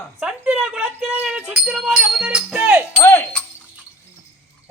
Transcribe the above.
சந்திர குலத்திலே சுந்திரமாய் அவதரித்து.